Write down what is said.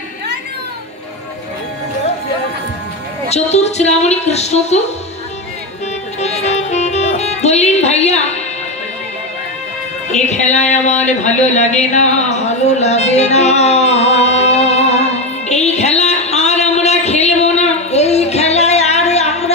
চতুর চূড়ামণি কৃষ্ণ তো বললেন, ভাইয়া এ খেলায় আমার ভালো লাগে না, ভালো লাগে না, এই খেলা আর আমরা খেলবো না, এই খেলায় আর আমরা।